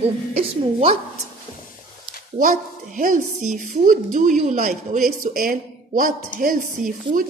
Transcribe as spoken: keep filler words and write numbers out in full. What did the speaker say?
اسمه what what healthy food do you like؟ نقول إيه السؤال؟ What healthy food.